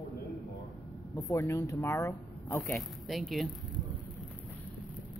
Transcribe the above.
Before noon tomorrow. Before noon tomorrow? Okay, thank you.